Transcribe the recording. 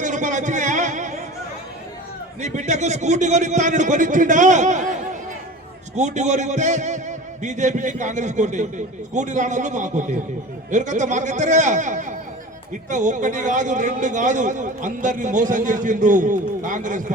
రూపాయలు వచ్చినాయా? నీ బిడ్డకు స్కూటీ కొనిస్తాను, కొనిచ్చిండా? స్కూటీ కొనిస్తే బీజేపీకి కాంగ్రెస్ కోటి, స్కూటీ రానోళ్ళు మా కోటి. ఎవరికంత మాకెత్తరే? ఇట్లా ఒక్కటి కాదు, రెండు కాదు, అందరినీ మోసం చేసిండ్రు కాంగ్రెస్.